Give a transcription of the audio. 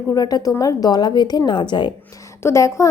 গুঁড়াটা তোমার দলা বেঁধে না যায়। তো দেখো।